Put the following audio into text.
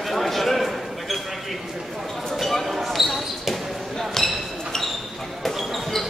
Like this, Frankie.